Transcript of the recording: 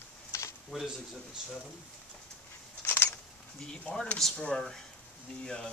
What is Exhibit 7? The orders for the